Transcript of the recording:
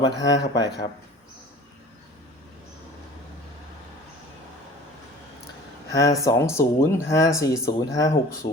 5 เข้าไปครับ 520 540 560